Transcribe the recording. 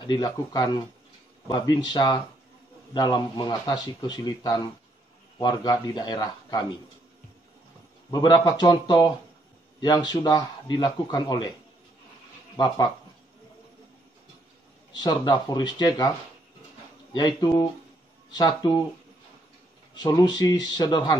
Dilakukan Babinsa dalam mengatasi kesulitan warga di daerah kami. Beberapa contoh yang sudah dilakukan oleh Bapak Serda Forus Zega, yaitu satu, solusi sederhana.